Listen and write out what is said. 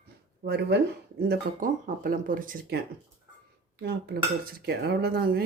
வறுவல், இந்த பக்கம் அப்பளம் பொரிச்சிருக்கேன். அவ்வளோதாங்க.